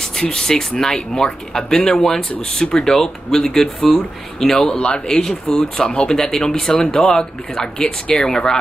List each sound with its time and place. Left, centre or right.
0.0 s speech: centre
4.7 s speech: left